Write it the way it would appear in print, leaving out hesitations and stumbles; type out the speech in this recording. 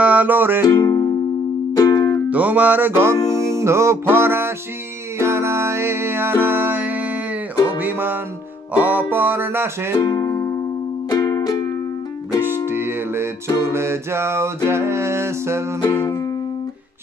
Loren, তোমার গন্ধ ফরাসি আনায় আনায় অভিমান অপর্ণা সেন। বৃষ্টি এলে চলে যাও জয়সলমীর।